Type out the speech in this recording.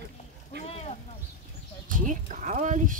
Chi kava li.